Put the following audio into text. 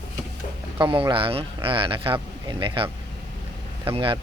กล้องมองหลังนะครับ เห็นไหมครับ ทำงาน